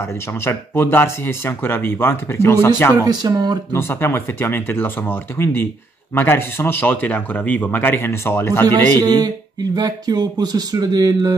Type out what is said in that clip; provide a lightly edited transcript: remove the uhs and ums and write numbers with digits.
Diciamo, cioè può darsi che sia ancora vivo, anche perché non Boh, io spero che sia morto. Non sappiamo effettivamente della sua morte, quindi magari si sono sciolti ed è ancora vivo, magari, che ne so, all'età di Poteva Rayleigh. essere il vecchio possessore del